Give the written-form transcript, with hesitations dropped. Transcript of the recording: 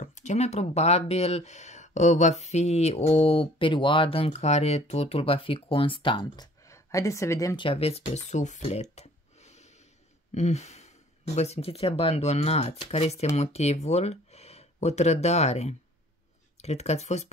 Cel mai probabil va fi o perioadă în care totul va fi constant. Haideți să vedem ce aveți pe suflet. Vă simțiți abandonați. Care este motivul? O trădare. Cred că ați fost